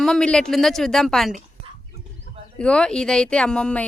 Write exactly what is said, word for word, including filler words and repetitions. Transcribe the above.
అమ్మమ్మ ఇల్లు ఎట్లుందో చూద్దాం పాండి. ఇగో ఇదైతే అమ్మమ్మ.